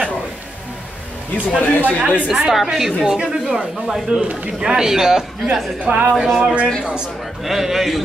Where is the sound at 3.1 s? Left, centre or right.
Centre.